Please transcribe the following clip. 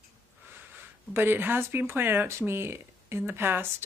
But it has been pointed out to me in the past.